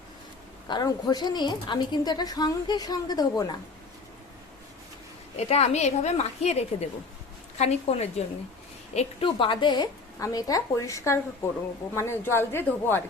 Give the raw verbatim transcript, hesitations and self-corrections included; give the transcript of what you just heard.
কারণ ঘষে নিয়ে আমি কিন্তু এটা সঙ্গে সঙ্গে ধোবো না, এটা আমি এভাবে মাখিয়ে রেখে দেবো খানিকক্ষণের জন্যে। একটু বাদে আমি এটা পরিষ্কার করবো, মানে জল দিয়ে ধোবো আর।